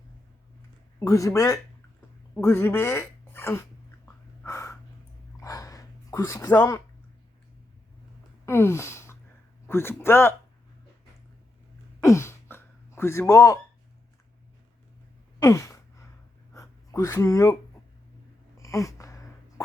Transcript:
91, 92, 93, 94, 95, 96.